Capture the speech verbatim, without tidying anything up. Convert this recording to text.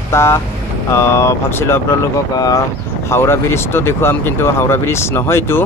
এটা ভাবিছিলোঁ আপোনালোকক হাওৰা ব্ৰিজটো দেখুৱাম, কিন্তু হাওৰা ব্ৰিজ নহয় এইটো।